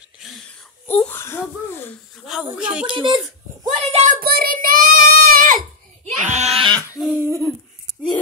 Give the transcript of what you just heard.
Ooh. I will kick you. What is that button is? Yeah!